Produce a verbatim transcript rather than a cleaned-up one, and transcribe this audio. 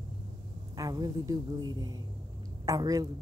I really do believe that. I really